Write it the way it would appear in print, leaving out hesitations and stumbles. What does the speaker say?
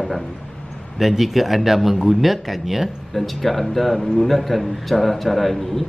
Dan jika anda menggunakannya, Dan jika anda menggunakan cara-cara ini,